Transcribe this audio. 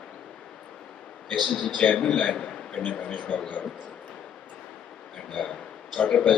Extension Chairman Lion Pendem Ramesh Babu garu and Charter.